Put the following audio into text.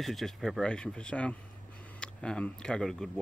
This is just preparation for sale. Car got a good